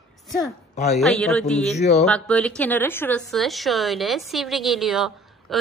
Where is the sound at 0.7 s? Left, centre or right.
Left.